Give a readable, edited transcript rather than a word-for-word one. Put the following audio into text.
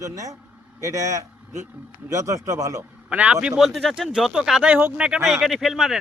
জন্য এটা যথেষ্ট ভালো। মানে আপনি বলতে চাচ্ছেন যত কাদাই হোক না কেন এই গাড়ি ফেল মারে।